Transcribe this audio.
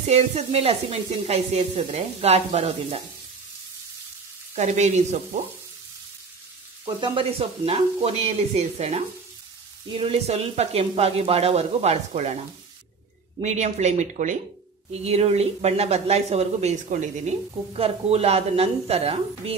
ಸೇರಿಸಿದ ಮೇಲೆ ಹಸಿಮೆಣಸಿನ್ಕಾಯಿ ಸೇರಿಸಿದ್ರೆ ಘಾಟ್ ಬರೋದಿಲ್ಲ. ಕರಿಬೇವಿನ ಸೊಪ್ಪು, ಕೊತ್ತಂಬರಿ ಸೊಪ್ಪನ್ನ ಕೊನೆಯಲ್ಲಿ ಸೇರಿಸೋಣ. ಈರುಳ್ಳಿ ಸ್ವಲ್ಪ ಕೆಂಪಾಗಿ ಬಾಡೋವರೆಗೂ ಬಾಡಿಸ್ಕೊಳ್ಳೋಣ. ಮೀಡಿಯಂ ಫ್ಲೇಮ್ ಇಟ್ಕೊಳ್ಳಿ. ಈಗ ಈರುಳ್ಳಿ ಬಣ್ಣ ಬದಲಾಯಿಸೋವರೆಗೂ ಬೇಯಿಸ್ಕೊಂಡಿದ್ದೀನಿ. ಕುಕ್ಕರ್ ಕೂಲ್ ಆದ ನಂತರ.